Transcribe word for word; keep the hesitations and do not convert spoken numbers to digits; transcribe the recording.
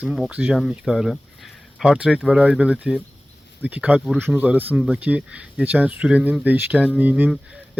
Oksijen miktarı, heart rate variability, iki kalp vuruşunuz arasındaki geçen sürenin değişkenliğinin.